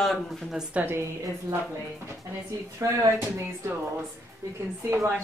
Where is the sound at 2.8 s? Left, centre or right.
Right.